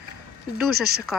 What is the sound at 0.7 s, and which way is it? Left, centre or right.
Speech, right.